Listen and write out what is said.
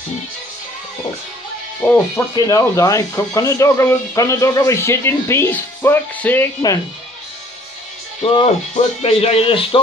Oh, fucking hell, die. Can a dog have a shit in peace? Fuck's sake, man. Oh, fuck me, I just stop.